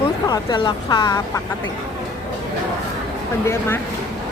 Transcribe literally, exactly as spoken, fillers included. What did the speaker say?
Food court จะราคาปกติ คนเยอะไหม?